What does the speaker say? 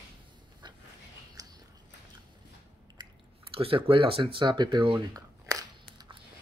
Questa è quella senza peperoni.